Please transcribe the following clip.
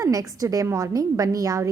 Next day morning ಬನ್ನಿ ಯಾವ.